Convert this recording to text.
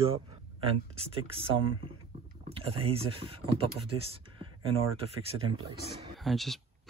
Job and stick some adhesive on top of this in order to fix it in place. I just